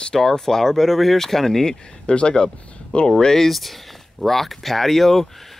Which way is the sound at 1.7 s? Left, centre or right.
Left.